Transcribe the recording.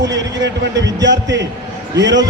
ఎరిగినటువంటి విద్యార్థి ఈరోజు.